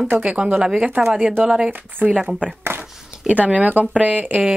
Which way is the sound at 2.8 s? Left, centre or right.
Right.